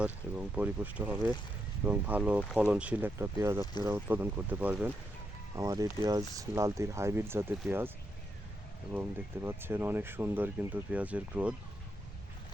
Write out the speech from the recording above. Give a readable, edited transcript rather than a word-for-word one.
এবং পরিপুষ্ট হবে এবং ভালো ফলনশীল একটা পেঁয়াজ আপনারা উৎপাদন করতে পারবেন। আমার এই পেঁয়াজ লালতীর হাইব্রিড জাতের পেঁয়াজ এবং দেখতে পাচ্ছেন অনেক সুন্দর কিন্তু পেঁয়াজের গ্রোথ।